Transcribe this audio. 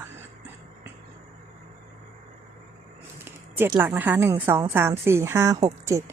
7 หลักนะคะ 1 2 3 4 5 6 7